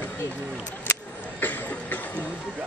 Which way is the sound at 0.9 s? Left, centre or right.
Left.